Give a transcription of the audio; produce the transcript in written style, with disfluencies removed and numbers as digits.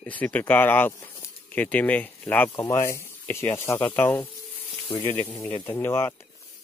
इसी प्रकार आप खेती में लाभ कमाएं, ऐसी आशा करता हूँ। वीडियो देखने के लिए धन्यवाद।